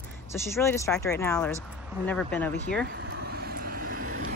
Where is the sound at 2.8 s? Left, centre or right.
Right.